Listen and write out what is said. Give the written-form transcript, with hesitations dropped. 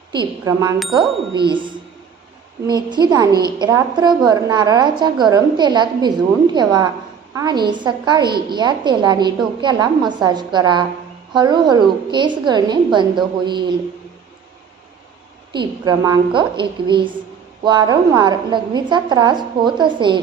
टीप क्रमांक 20. मेथीदाणे रात्रभर नारळाच्या गरम तेलात भिजवून ठेवा आणि सकाळी या तेलाने डोक्याला मसाज करा. हळूहळू केस गळणे बंद होईल. टीप क्रमांक 21. वारंवार लघवीचा त्रास होत असेल.